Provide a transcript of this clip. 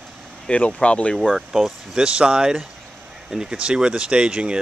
It'll probably work both this side, and you can see where the staging